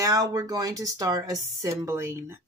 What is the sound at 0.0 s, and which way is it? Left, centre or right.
A woman's voice, right.